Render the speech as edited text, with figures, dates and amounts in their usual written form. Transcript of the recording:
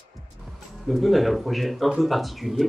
Donc nous, on avait un projet un peu particulier.